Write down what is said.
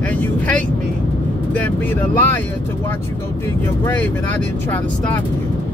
and you hate me than be the liar to watch you go dig your grave and I didn't try to stop you.